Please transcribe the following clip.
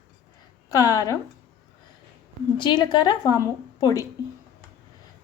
కారం, జీలకర్ర వాము పొడి.